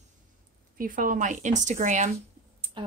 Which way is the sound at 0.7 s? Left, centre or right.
Right.